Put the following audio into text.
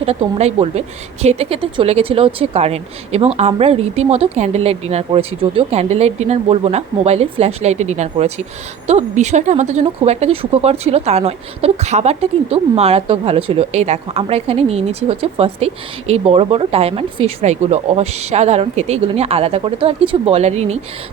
সেটা তোমরাই বলবে। খেতে খেতে চলে গেছিলো হচ্ছে কারেন্ট, এবং আমরা রীতিমতো candle light dinner করেছি। যদিও candle light dinner বলবো না, মোবাইলের ফ্ল্যাশ লাইটে ডিনার করেছি। তো বিষয়টা আমাদের জন্য খুব একটা যে সুখকর ছিল তা নয়, তবে খাবারটা কিন্তু মারাত্মক ভালো ছিল। এই দেখো, আমরা এখানে নিয়ে নিয়েছি হচ্ছে ফার্স্টেই এই বড় বড় ডায়মন্ড ফিশ ফ্রাইগুলো, অসাধারণ খেতে। এগুলো নিয়ে আলাদা করে তো আর কিছু বলারই নেই।